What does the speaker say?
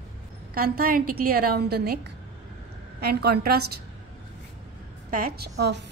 Kantha and tikli around the neck and contrast patch of